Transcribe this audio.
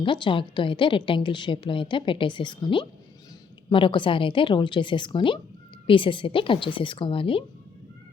చాకుతో అయితే రెక్టాంగిల్ షేప్లో అయితే పెట్టేసేసుకొని మరొకసారి అయితే రోల్ చేసేసుకొని పీసెస్ అయితే కట్ చేసేసుకోవాలి.